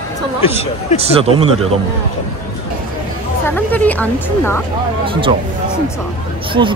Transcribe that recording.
진짜 너무 느려, 너무. 사람들이 안 춥나? 진짜. 진짜. 추워.